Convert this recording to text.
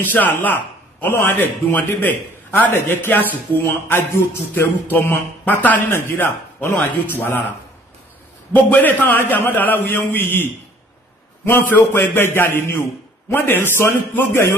Inshallah, Ọlọ́run á dẹ̀ gbé wọn débẹ̀, á dẹ̀ jẹ́ kí àsìkò wọn ajé ó tu tẹrú tọmọ pátá ní Nàìjíríà. Ọlọ́run ajé ó tù wá lára. Gbogbo eléyìí táwọn ajá Ahmadu Aláwìyé ń wí yìí, wọ́n ń fẹ́ ó kọ ẹgbẹ́ jalè ni o. Wọ́n dẹ̀ ń sọ lójú ẹ̀yìn.